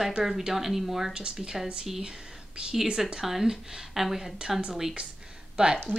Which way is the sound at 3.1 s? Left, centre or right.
Centre.